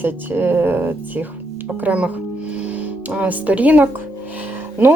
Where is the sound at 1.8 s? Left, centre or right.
Centre.